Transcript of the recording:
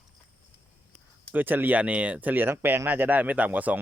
คือเฉลี่ยนี่เฉลี่ยทั้งแปลงน่าจะได้ไม่ต่ำกว่า